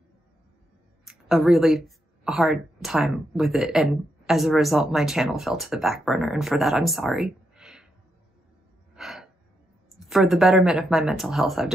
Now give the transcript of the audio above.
A really hard time with it, and as a result, my channel fell to the back burner, and for that, I'm sorry. For the betterment of my mental health, I've